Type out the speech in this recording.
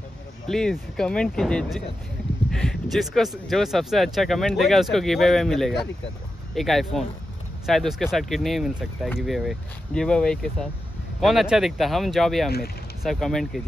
Please comment कीजिए, जिसको जो सबसे अच्छा कमेंट देगा उसको गिव अवे मिलेगा एक आईफोन, शायद उसके साथ किडनी भी मिल सकता है गिव अवे के साथ। कौन अच्छा दिखता, हम जॉब या अमित, सब कमेंट कीजिए।